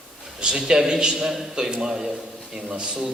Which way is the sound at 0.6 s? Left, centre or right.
Centre.